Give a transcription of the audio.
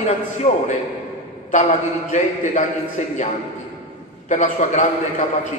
Ammirazione dalla dirigente e dagli insegnanti per la sua grande capacità.